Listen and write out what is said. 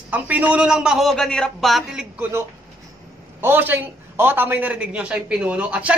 Ang pinuno ng Mahogany Rap Battle League kuno. Oo, tama yung narinig niyo, siya yung pinuno. At siya